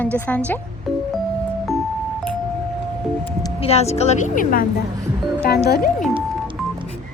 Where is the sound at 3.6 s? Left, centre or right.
Left.